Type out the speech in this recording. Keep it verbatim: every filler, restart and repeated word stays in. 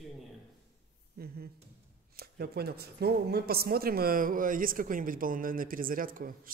Угу. Я понял. Ну, мы посмотрим, э, есть какой-нибудь баллон на, на перезарядку?